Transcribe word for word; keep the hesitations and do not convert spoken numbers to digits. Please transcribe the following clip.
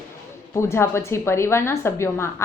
પૂજા પછી પરિવારના સભ્યોમાં.